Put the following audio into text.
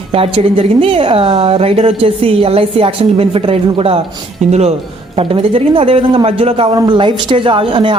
Add చేయడం జరిగింది. Rider వచ్చేసి LIC accident benefit రైడర్ని కూడా ఇందులో పెట్టడం అయితే జరిగింది. అదేవిధంగా మధ్యలో కావాలంటే లైఫ్ స్టేజ్ అనే